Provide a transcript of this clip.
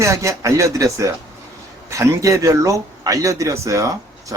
상세하게 알려드렸어요. 단계별로 알려드렸어요. 자,